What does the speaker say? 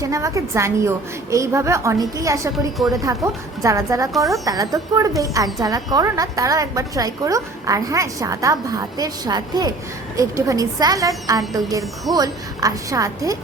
আমাকে জানিও। এইভাবে অনেকেই আশা করি করে থাকো, যারা যারা করো তারা তো করবেই, আর যারা করো না তারাও একবার ট্রাই করো। আর হ্যাঁ, সাদা ভাতের সাথে একটুখানি স্যালাড আর দইয়ের ঘোল আর সাথে।